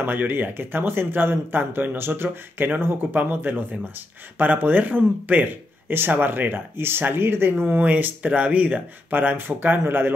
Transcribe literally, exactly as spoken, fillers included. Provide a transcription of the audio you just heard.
Mayoría, que estamos centrados en tanto en nosotros que no nos ocupamos de los demás. Para poder romper esa barrera y salir de nuestra vida para enfocarnos en la de los